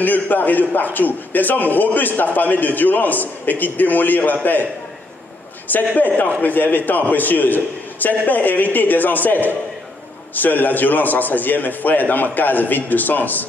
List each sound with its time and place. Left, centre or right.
0.0 s a man's voice: left
5.7 s a man's voice: left